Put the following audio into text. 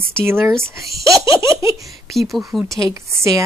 Stealers. People who take sand.